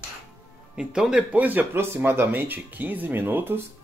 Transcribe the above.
Então, depois de aproximadamente 15 minutos,